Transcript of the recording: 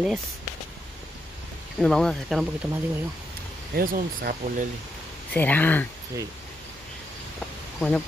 Nos vamos a acercar un poquito más, digo yo. Ellos son sapos, Leli. ¿Será? Sí. Bueno,